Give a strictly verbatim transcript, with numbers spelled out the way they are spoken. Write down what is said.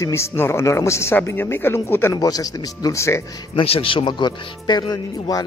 Si Miss Nora Aunor, ang masasabi niya, may kalungkutan ng boses ni Miss Dulce nang siyang sumagot. Pero naniniwala